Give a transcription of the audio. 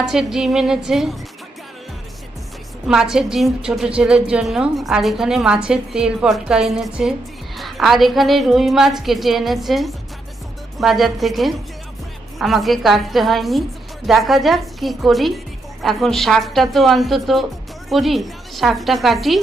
মাছের ডিম এনেছে, মাছের ডিম ছোট ছেলের জন্য। আর এখানে মাছের তেল পটকা এনেছে। আর এখানে রুই মাছ কেটে এনেছে বাজার থেকে, আমাকে কাটতে হয়নি। দেখা যাক কি করি। এখন শাকটা তো অন্তত করি, শাকটা কাটি।